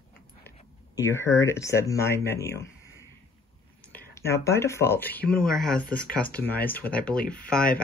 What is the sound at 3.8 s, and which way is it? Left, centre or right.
Speech, centre.